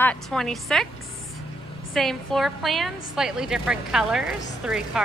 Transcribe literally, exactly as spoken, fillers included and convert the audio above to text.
Lot twenty-six, same floor plan, slightly different colors, three car.